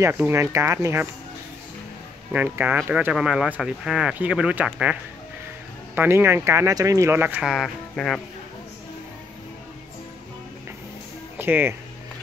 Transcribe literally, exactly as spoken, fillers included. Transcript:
อยากดูงานการ์ดนี่ครับ งานการ์ดก็จะประมาณ ร้อยสามสิบห้า พี่ก็ไม่รู้จักนะ ตอนนี้งานการ์ดน่าจะไม่มีลดราคานะครับ โอเค